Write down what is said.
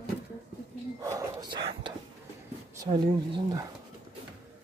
Santo. Salió.